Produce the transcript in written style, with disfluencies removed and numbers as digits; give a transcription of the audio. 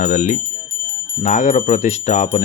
ನಾಗರ ಪ್ರತಿಷ್ಠಾಪನೆ.